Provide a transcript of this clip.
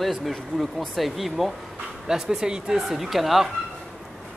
Mais je vous le conseille vivement. La spécialité, c'est du canard.